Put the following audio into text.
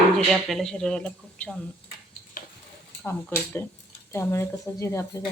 जिरे आपल्याला शरीराला खूप छान काम करते, त्यामुळे कसं जिरे आपले.